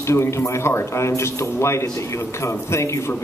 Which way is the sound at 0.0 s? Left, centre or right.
Left.